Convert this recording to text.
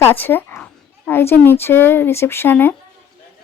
কাছে। আর এই যে নিচে রিসেপশানে।